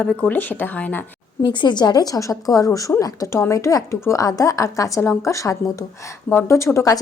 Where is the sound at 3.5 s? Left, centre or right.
Left.